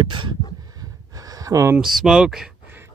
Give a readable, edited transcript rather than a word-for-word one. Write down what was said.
Smoke.